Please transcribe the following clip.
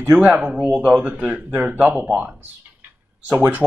Do have a rule, though, that they're double bonds. So which